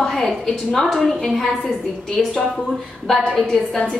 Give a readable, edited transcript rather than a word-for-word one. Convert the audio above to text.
Health, it not only enhances the taste of food, but it is considered